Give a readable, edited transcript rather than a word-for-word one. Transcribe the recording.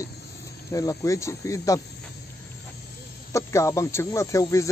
Nên là quý anh chị cứ yên tâm. Tất cả bằng chứng là theo video.